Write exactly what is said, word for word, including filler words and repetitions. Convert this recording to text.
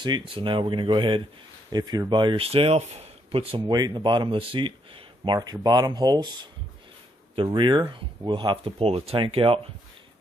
Seat. So now we're gonna go ahead, if you're by yourself, put some weight in the bottom of the seat, mark your bottom holes. The rear, we'll have to pull the tank out.